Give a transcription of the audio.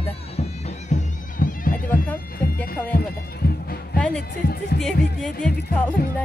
Hadi bakalım. Tüh, yakalayamadı. Ben de tüh tüh diye bir kaldım yine.